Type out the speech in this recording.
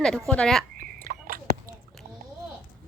เนี่ยทุกคนตอนเนี้ย